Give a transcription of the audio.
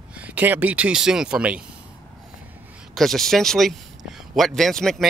Can't be too soon for me. Because essentially, what Vince McMahon